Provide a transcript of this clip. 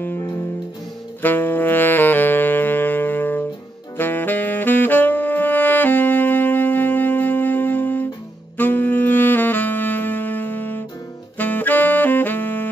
(no speech)